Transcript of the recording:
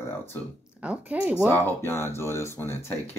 Out too. Okay. Well, so I hope y'all enjoy this one and take care.